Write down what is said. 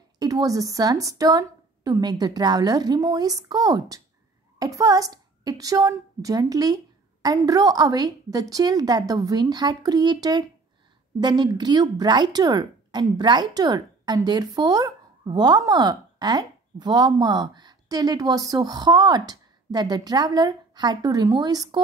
It was the sun's turn to make the traveler remove his coat. At first, it shone gently and drove away the chill that the wind had created. Then it grew brighter and brighter and therefore warmer and warmer till it was so hot that the traveler had to remove his coat.